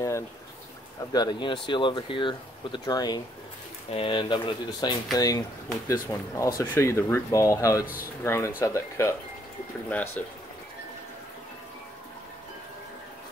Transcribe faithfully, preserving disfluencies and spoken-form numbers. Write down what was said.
And I've got a Uniseal over here with a drain, and I'm gonna do the same thing with this one. I'll also show you the root ball, how it's grown inside that cup. It's pretty massive.